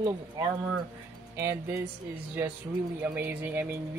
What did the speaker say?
Of armor, and this is just really amazing. I mean,